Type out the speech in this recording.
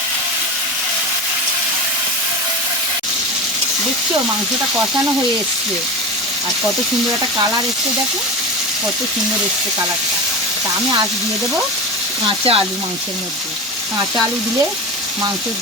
দেখছো মাংসটা কষানো হয়ে এসছে, আর কত সুন্দর একটা কালার এসছে, দেখো কত সুন্দর এসছে কালারটা। তা আমি আজ দিয়ে দেবো কাঁচা আলু মাংসের মধ্যে। কাঁচা আলু দিলে মাংস।